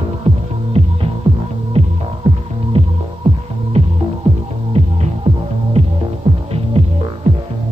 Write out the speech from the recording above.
(no speech)